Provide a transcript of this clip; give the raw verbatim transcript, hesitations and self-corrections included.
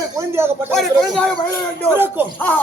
குழந்தையாகப்பட்ட ஒரு குழந்தையாக மகிழ வேண்டும். பிறக்கும். ஆ.